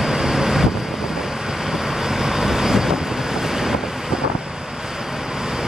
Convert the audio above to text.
(no speech)